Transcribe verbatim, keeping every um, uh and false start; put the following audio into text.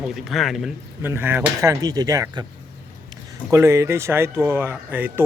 หกสิบห้านี่มันมันหาค่อนข้างที่จะยากครับ ก็เลยได้ใช้ตัวไอ้ตัว